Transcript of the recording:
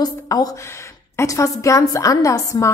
Lust, auch etwas ganz anders machen.